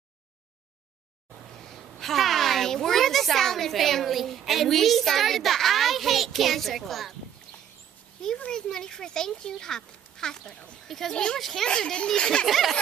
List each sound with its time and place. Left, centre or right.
1.6 s a child's voice: centre
8.5 s speech: centre
12.4 s a sound: centre